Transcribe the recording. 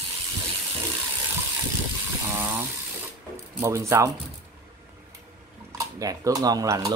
Đó. Mô pin sống, gạt cước ngon lành luôn.